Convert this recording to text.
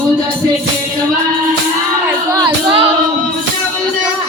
14 ટેકવા આવજો.